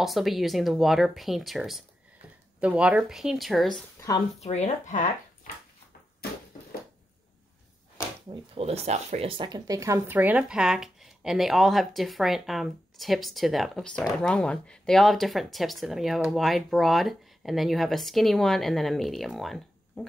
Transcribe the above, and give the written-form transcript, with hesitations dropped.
Also be using the Water Painters. The Water Painters come three in a pack. Let me pull this out for you a second. They come three in a pack, and they all have different tips to them. Oops, sorry, the wrong one. They all have different tips to them. You have a wide, broad, and then you have a skinny one, and then a medium one.